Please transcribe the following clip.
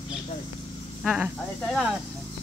Ah. Ay, saya.